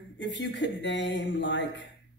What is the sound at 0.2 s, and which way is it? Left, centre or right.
A man's voice, left.